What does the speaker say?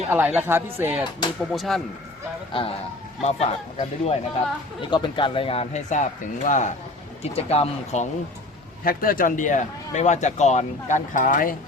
อะไรราคาพิเศษมีโปรโมชั่น มาฝากกันได้ด้วยนะครับ นี่ก็เป็นการรายงานให้ทราบถึงว่ากิจกรรมของ แทรกเตอร์จอห์นเดียร์ไม่ว่าจะก่อนการขาย